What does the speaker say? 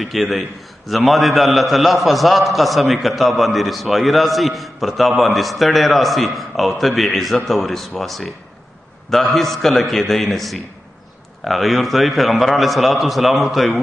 کېدی. زما دې د الله تعالی فزات قسم که تا باندې رسوایی راسي، پر تا باندې ستړی راسي او ته بې عزت او رسوا سي، دا هیڅ کله کېدی نسی. هغه ورته پیغمبر علیه الصلاة والسلام ورته.